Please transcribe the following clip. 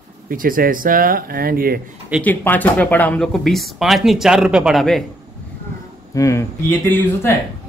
पीछे से ऐसा। एंड ये एक एक 5 रुपये पड़ा हम लोग को, 20, 5 नहीं 4 रुपये पड़ा बे। ये तेल यूज होता है।